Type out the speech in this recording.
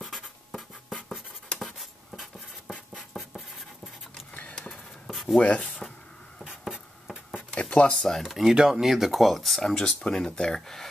With a plus sign. And you don't need the quotes, I'm just putting it there.